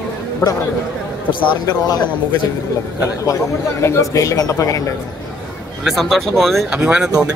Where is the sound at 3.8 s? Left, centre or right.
Left.